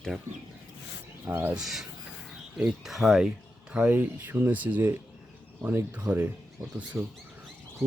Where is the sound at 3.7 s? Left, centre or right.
Right.